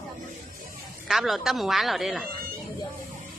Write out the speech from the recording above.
กลับเราตั้งหมู่วานเราได้ล่ะ